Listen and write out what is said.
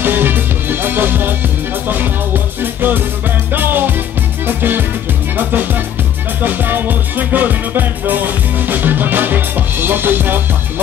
वर्ष करून बेंडो, वर्ष करून बेंडो. पाकलो तुझ्या पाकलो.